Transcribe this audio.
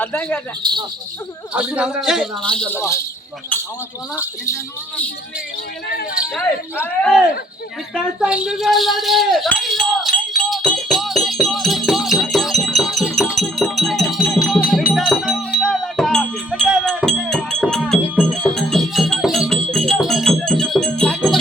அதான் கேட்டேன். அப்படி நான் சொல்லல. அவன் சொன்னான். விட்ட சங்குகளடு. விட்ட சங்குகளடா. விட்ட.